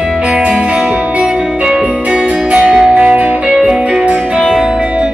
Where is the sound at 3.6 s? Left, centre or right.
Right.